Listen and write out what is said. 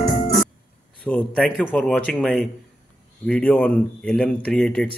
So thank you for watching my video on LM388.